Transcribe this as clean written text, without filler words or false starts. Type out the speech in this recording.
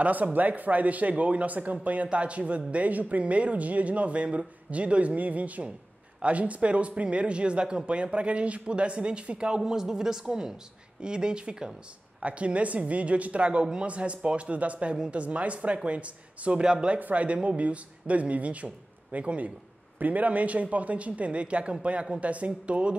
A nossa Black Friday chegou e nossa campanha está ativa desde o primeiro dia de novembro de 2021. A gente esperou os primeiros dias da campanha para que a gente pudesse identificar algumas dúvidas comuns e identificamos. Aqui nesse vídeo eu te trago algumas respostas das perguntas mais frequentes sobre a Black Friday Mobills 2021. Vem comigo! Primeiramente, é importante entender que a campanha acontece em todo